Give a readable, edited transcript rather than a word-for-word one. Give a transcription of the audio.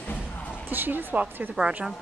Did she just walk through the broad jump?